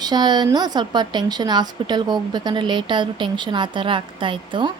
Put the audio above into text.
ಸ್ವಲ್ಪ ಟೆನ್ಷನ್, ಹಾಸ್ಪಿಟಲ್ಗೆ ಹೋಗ್ಬೇಕಂದ್ರೆ ಲೇಟ್ ಆದರೂ ಟೆನ್ಷನ್ ಆ ಥರ ಆಗ್ತಾಯಿತ್ತು.